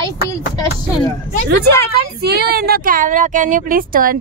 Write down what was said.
I feel special. Ruchi, I can't see you in the camera. Can you please turn?